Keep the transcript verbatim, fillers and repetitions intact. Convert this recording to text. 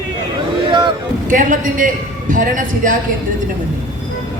കേരളത്തിന്റെ ഭരണസിരാ കേന്ദ്രത്തിന് മുന്നിൽ.